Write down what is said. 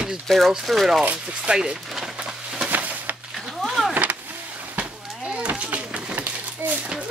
He just barrels through it all. He's excited. Wow.